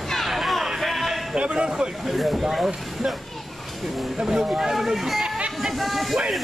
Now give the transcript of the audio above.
Have an earthquake. No. Have a noogie. Have a noogie. Wait a